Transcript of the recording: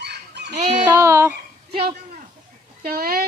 Tau.